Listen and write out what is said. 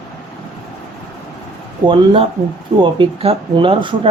কন্যা পুত্র অপেক্ষা 1500 টাকা।